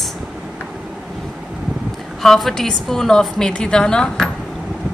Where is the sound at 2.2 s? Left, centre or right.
Centre.